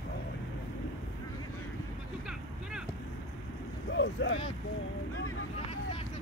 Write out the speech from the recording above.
Go, Zach.